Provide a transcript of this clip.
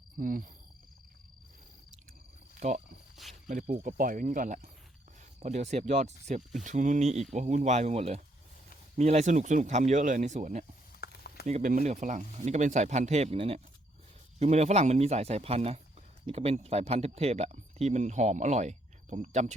ก็ ไม่ได้ปลูกก็ปล่อยไว้งี้ก่อนแหละ พอเดี๋ยวเสียบยอดเสียบนู่นนี่อีกว่าวุ่นวายไปหมดเลย มีอะไรสนุกสนุกทำเยอะเลยในสวนเนี่ย นี่ก็เป็นมะเดื่อฝรั่งนี่ก็เป็นสายพันธุ์เทพอีกนะเนี่ย คือมะเดื่อฝรั่งมันมีสายพันธุ์นะ นี่ก็เป็นสายพันธุ์เทพๆแหละที่มันหอมอร่อย ผมจำ